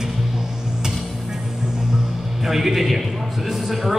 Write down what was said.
Now you get the idea. So this is an early.